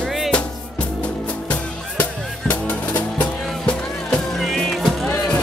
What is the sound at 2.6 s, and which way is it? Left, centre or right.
Music, centre.